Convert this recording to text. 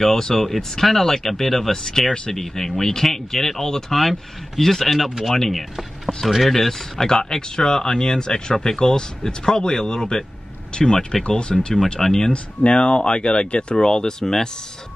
Go, so it's kind of like a bit of a scarcity thing. When you can't get it all the time, you just end up wanting it. So here it is. I got extra onions, extra pickles. It's probably a little bit too much pickles and too much onions. Now I got to get through all this mess.